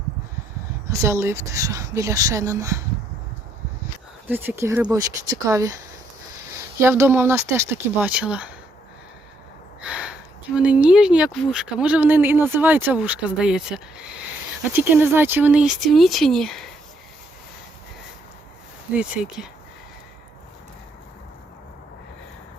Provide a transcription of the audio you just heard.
Залив, що біля Шеннона. Дивіться, які грибочки цікаві. Я вдома у нас теж такі бачила. Які вони ніжні, як вушка. Може, вони і називаються вушка, здається. А тільки не знаю, чи вони їстівні, чи ні. Дивіться, які.